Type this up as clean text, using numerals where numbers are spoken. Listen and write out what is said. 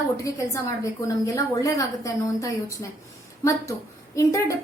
ಒಟ್ಟಿಗೆ ಕೆಲಸ ಮಾಡಬೇಕು, ನಮ್ಗೆಲ್ಲ ಒಳ್ಳೇದಾಗುತ್ತೆ ಅನ್ನುವಂತ ಯೋಚನೆ. ಮತ್ತು ಇಂಟರ್.